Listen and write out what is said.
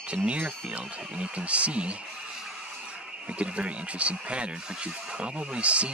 To near field, and you can see we get a very interesting pattern, which you've probably seen.